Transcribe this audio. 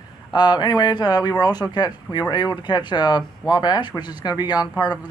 Anyways, we were able to catch Wabash, which is going to be on part of